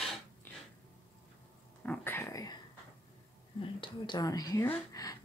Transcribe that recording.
Okay. And do it down here.